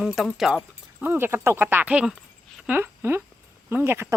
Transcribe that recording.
มึงต้องจอบ มึงอย่ากระตกกระตากเฮง หึหึ มึงอย่ากระตก